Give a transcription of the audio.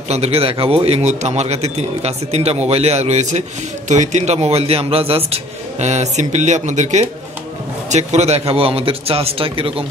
আপনাদেরকে দেখাবো। এই মুহূর্তে আমার কাছে তিনটা মোবাইলে রয়েছে। তো এই তিনটা মোবাইল দিয়ে আমরা জাস্ট সিম্পলি আপনাদেরকে চেক করে দেখাবো আমাদের চার্জটা কীরকম।